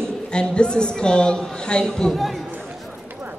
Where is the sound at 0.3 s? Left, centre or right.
Centre.